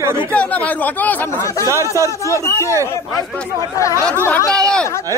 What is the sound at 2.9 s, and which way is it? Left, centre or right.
Speech, left.